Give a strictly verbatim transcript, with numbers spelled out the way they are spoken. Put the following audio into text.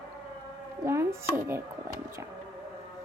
Lan şeyleri kullanacağım.